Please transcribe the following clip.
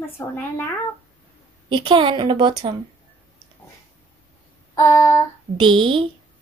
My toenail now? You can on the bottom. D.